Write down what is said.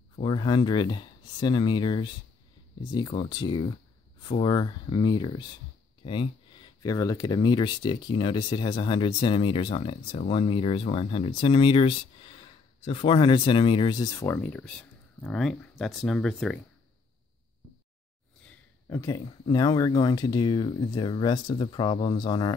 400 centimeters is equal to 4 meters. Okay? If you ever look at a meter stick, you notice it has 100 centimeters on it. So 1 meter is 100 centimeters. So 400 centimeters is 4 meters. All right, that's number 3. Okay, now we're going to do the rest of the problems on our